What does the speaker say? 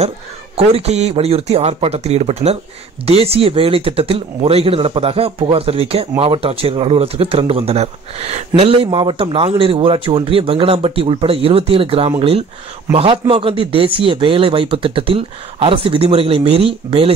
கோரிக்கையை வலியுறுத்தி ஆர்ப்பாட்டத்தில் ஈடுபட்டனர். தேசிய வேலை திட்டத்தில் முறைகேடு நடப்பதாக புகார் தெரிவிக்க மாவட்ட ஆட்சியர் அலுவலகத்திற்கு திரண்டு வந்தனர். நெல்லை மாவட்டம் நாங்குநேரி ஊராட்சி ஒன்றியம் வெங்கடாம்பட்டி உள்பட 27 கிராமங்களில் மகாத்மா காந்தி தேசிய வேலை வாய்ப்பு திட்டத்தில் அரசு விதிமுறைகளை மீறி வேலை